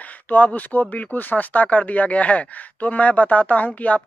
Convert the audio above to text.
तो अब उसको बिल्कुल सस्ता कर दिया गया है। तो मैं बताता हूं कि आप।